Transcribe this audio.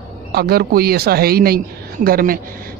अगर कोई ऐसा है ही नहीं घर में।